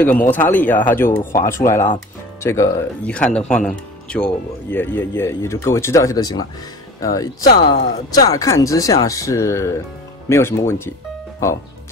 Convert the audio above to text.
这个摩擦力啊，它就滑出来了啊。这个遗憾的话呢，就也就各位知道一下就行了。乍看之下是没有什么问题，好。